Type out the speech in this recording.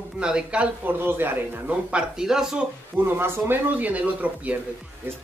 Una de cal por dos de arena, ¿no? Un partidazo, uno más o menos, y en el otro pierde.